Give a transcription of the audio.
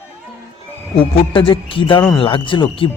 উপরটা যে কি দারুণ লাগছিল, কি।